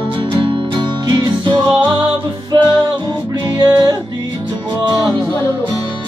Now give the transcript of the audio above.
Qui saura me faire oublier, dites-moi. Bisous à Lolo.